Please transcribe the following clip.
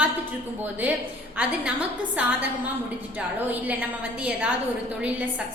பார்த்துட்டு இருக்கும்போது அது நமக்கு சாதகமா முடிஞ்சிட்டாலோ, இல்ல நம்ம வந்து ஏதாவது ஒரு தொழில